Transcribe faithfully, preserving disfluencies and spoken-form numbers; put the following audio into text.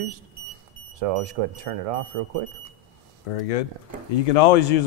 So I'll just go ahead and turn it off real quick. Very good. You can always use